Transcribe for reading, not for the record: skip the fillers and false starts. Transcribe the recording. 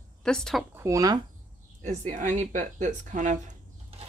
This top corner is the only bit that's kind of